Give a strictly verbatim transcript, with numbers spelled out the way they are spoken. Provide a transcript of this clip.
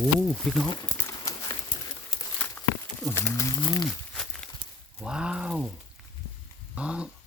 โอ้พี่น้อง อืม ว้าว น้อง